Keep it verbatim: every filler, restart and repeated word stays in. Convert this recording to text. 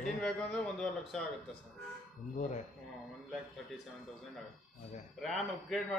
Eighteen ಬೇಕು ಅಂದ್ರೆ ಒಂದೂವರೆ ಲಕ್ಷ ಆಗುತ್ತೆ ಸರ್. ಒಂದೂವರೆ? One lakh thirty seven thousand ಆಗುತ್ತೆ. ಅದೇ. RAM upgrade.